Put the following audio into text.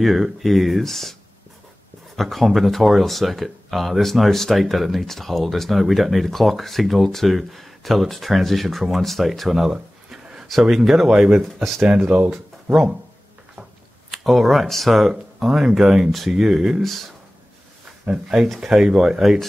Is a combinatorial circuit. There's no state that it needs to hold. We don't need a clock signal to tell it to transition from one state to another. So we can get away with a standard old ROM. All right, so I'm going to use an 8K by 8.